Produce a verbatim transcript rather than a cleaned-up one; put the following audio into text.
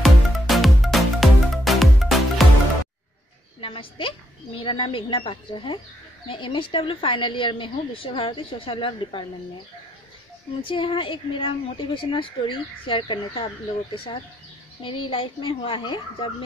नमस्ते, मेरा नाम मेघना पात्र है। मैं M S W final year में हूँ, विश्व भारती social work department में। मुझे यहाँ एक मेरा motivational story share करना था आप लोगों के साथ। मेरी लाइफ में हुआ है, जब मैं।